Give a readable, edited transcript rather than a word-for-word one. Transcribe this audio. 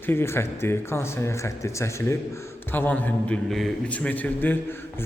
TV xətti, kondisioner xətti çəkilib. Tavan hündürlüyü 3 metrdir.